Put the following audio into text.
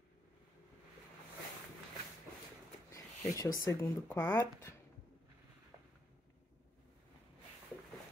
Este é o segundo quarto.